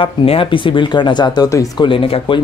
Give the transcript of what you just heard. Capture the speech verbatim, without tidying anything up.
आप नया PC build करना चाहते हो तो इसको लेने का कोई।